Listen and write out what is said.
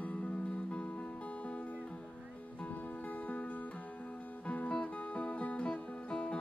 (no speech)